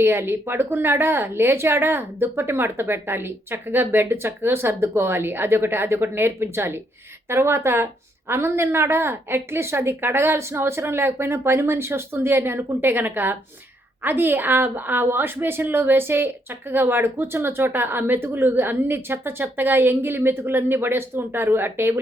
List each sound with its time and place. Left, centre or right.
0.0 s a woman's voice: right